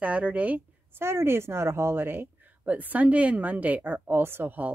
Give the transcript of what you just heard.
Saturday. Saturday is not a holiday, but Sunday and Monday are also holidays.